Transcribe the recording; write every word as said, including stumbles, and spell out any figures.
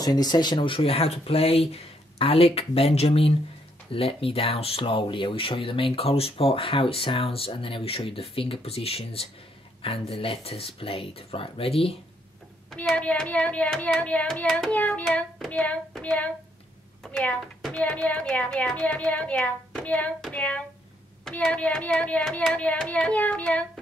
So in this session I will show you how to play Alec Benjamin, Let Me Down Slowly. I will show you the main chorus part, how it sounds, and then I will show you the finger positions and the letters played. Right, ready? Meow meow meow meow meow meow meow meow meow meow meow meow meow meow meow meow meow meow meow meow meow meow meow meow meow meow meow meow.